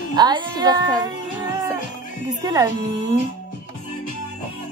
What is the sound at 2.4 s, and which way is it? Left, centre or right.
Speech, centre.